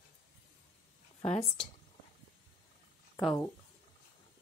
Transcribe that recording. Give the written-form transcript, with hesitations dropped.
First cow.